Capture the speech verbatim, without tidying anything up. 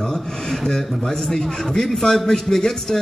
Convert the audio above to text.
Ja, äh, man weiß es nicht. Auf jeden Fall möchten wir jetzt... Äh,